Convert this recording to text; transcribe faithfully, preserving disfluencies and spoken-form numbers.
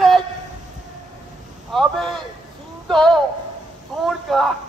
安倍晋三総理が。